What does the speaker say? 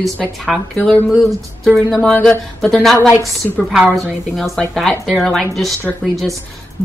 Spectacular moves during the manga, but they're not like superpowers or anything else like that. They're like just strictly just